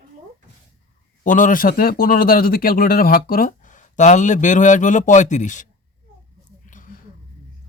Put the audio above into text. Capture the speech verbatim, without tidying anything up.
পনেরোর সাথে পনেরো দ্বারা যদি ক্যালকুলেটরে ভাগ করো, তাহলে বের হয়ে আসবে হলো পঁয়ত্রিশ।